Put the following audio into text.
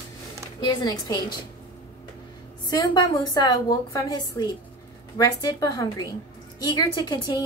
Here's the next page. Soon Bamusa awoke from his sleep, rested but hungry, eager to continue